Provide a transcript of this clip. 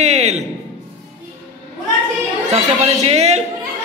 सबसे बड़ी झील।